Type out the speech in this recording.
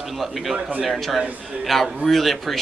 Letting me go come there and train, and I really appreciate.